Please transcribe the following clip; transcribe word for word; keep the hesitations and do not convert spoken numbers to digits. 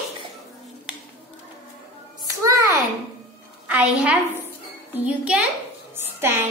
Swan. I have, you can stand.